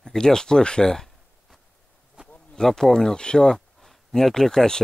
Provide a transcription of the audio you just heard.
Где всплывшая? Запомнил. Все. Не отвлекайся.